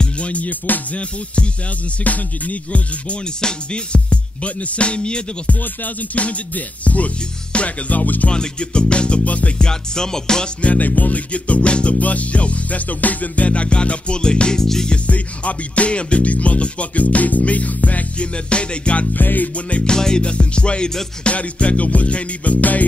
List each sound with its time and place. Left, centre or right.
0.0 s music: left
0.9 s music: left
3.3 s music: left
8.3 s music: left
9.6 s music: centre
10.6 s music: left; by 14.9 s centre
15.0 s music: left
19.1 s music: left
19.8 s music: centre; by 22.8 s left